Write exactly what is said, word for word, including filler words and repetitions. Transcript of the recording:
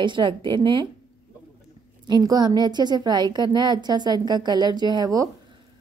रख देने हैं। इनको हमने अच्छे से फ्राई करना है, अच्छा सा इनका कलर जो है वो।